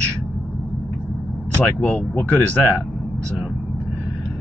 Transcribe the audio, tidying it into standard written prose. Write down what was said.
It's like, well, what good is that? So.